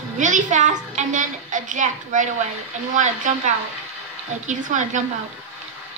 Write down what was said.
Really fast and then eject right away. And you want to jump out. Like, you just want to jump out.